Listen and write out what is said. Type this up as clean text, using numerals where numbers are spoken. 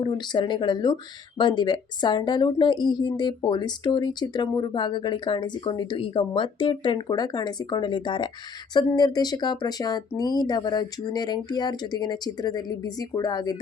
ಸರಣಿಗಳಲ್ಲೂ ಬಂದಿವೆ. ಸ್ಯಾಂಡಲ್ವುಡ್ನ ಈ ಹಿಂದೆ ಪೊಲೀಸ್ ಸ್ಟೋರಿ ಚಿತ್ರ ಮೂರು ಭಾಗಗಳಿಗೆ ಕಾಣಿಸಿಕೊಂಡಿದ್ದು, ಈಗ ಮತ್ತೆ ಟ್ರೆಂಡ್ ಕೂಡ ಕಾಣಿಸಿಕೊಳ್ಳಲಿದ್ದಾರೆ. ಸದ್ಯ ನಿರ್ದೇಶಕ ಪ್ರಶಾಂತ್ ನೀಲ್ ಅವರ ಜೂನಿಯರ್ ಎನ್ಟಿಆರ್ ಜೊತೆಗಿನ ಚಿತ್ರದಲ್ಲಿ ಬ್ಯುಸಿ ಕೂಡ ಆಗಿದ್ದಾರೆ.